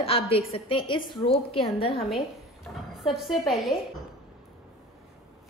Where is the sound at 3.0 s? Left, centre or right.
Centre.